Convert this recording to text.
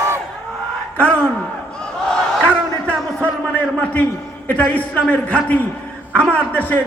কারণ এটা মুসলমানের মাটি, এটা ইসলামের ঘাঁটি। আমার দেশে।